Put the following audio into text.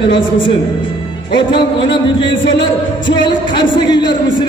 Rost bo'lsin. Otam, onam degan insonlar chiroyli qarsak uylar bo'lsin.